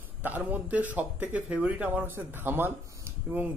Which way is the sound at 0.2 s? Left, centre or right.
Right.